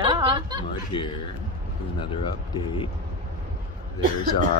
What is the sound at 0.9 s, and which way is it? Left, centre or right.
Speech, centre.